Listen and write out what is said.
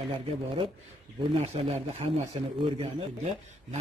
Borib bu narsalarni hammasini o'rganib.